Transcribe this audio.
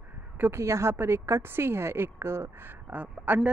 क्योंकि यहाँ पर एक कटसी है, एक अंडर।